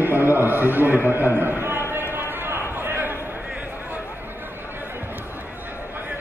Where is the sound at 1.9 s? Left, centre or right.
Right.